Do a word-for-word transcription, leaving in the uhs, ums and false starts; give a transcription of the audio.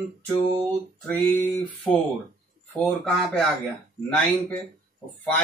Two three four, four कहाँ पे आ गया, नाइन पे, तो फाइव।